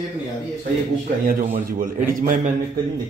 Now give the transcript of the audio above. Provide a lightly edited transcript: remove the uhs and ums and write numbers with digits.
Shape नहीं आ रही है। सही है, कुक का यहाँ जो मर्जी बोले। एड़ी मैं मैंने करी।